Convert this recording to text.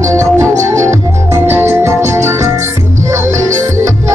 (no speech)